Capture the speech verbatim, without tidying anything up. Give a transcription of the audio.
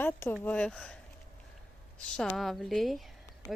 Фіолетових шавлій.